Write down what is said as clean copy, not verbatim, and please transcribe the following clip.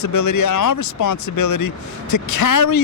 And our responsibility to carry